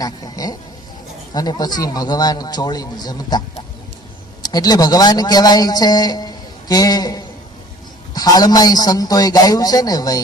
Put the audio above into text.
નાખે, હે? અને પછી ભગવાન ચોળીને જમતા. એટલે ભગવાન કહેવાય છે કે થાળમાં સંતોએ ગાયું છે ને ભાઈ.